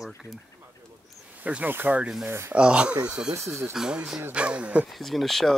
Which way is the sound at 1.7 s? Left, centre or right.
Right.